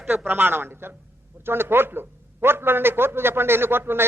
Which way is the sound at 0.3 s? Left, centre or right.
Right.